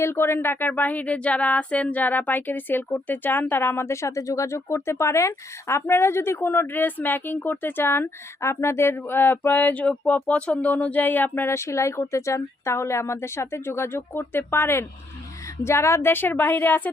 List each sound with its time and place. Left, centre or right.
0.0 s speech: left
9.8 s speech: centre